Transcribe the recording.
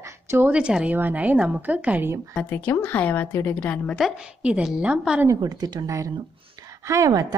ചോദിച്ചറിയുവാനായി നമുക്ക് കഴിയും. അത്തേക്കും ഹയവാത്തയുടെ grand mother ഇതെല്ലാം പറഞ്ഞു കൊടുത്തിട്ടുണ്ടായിരുന്നു. ഹയവാത്ത.